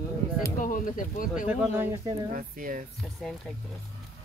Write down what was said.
Es como me se porte ¿Usted cuántos años tiene? Así es. 63.